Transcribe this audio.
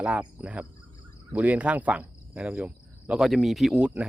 ราบนะครับ บริเวณข้างฝั่งนะครับท่านผู้ชมแล้วก็จะมีพี่อู๊ดนะ